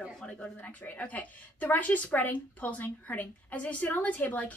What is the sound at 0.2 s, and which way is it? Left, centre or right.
A woman's voice, centre.